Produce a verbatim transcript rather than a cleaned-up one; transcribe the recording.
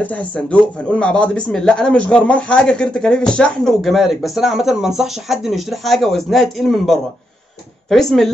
نفتح الصندوق فنقول مع بعض بسم الله. أنا مش غرمان حاجة غير تكاليف الشحن والجمارك، بس أنا عامة ما انصحش حد انه يشتري حاجة وزنها تقيل من بره. فبسم الله.